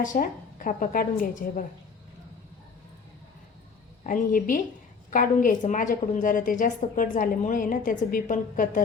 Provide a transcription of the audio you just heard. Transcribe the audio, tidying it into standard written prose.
अशा खापा काढून घ्यायच्या, हे बघा. आणि हे बी काढून घ्यायचं. माझ्याकडून जरा ते जास्त कट झाल्यामुळे ना त्याचं बी पण कतर.